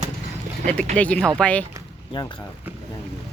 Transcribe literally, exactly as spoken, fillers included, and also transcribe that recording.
ได้ไปได้กินเขาวไป ยังครับยังอยู่